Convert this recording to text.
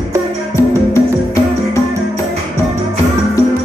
(no speech)